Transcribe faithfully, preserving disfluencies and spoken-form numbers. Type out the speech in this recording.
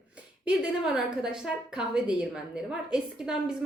Bir de ne var arkadaşlar? Kahve değirmenleri var. Eskiden biz